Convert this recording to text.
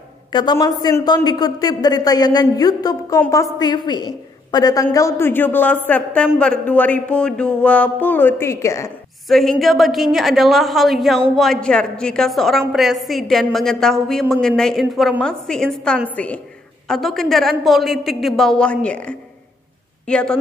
Kata Masinton dikutip dari tayangan YouTube Kompas TV pada tanggal 17 September 2023. Sehingga baginya adalah hal yang wajar jika seorang presiden mengetahui mengenai informasi instansi atau kendaraan politik di bawahnya. Ya.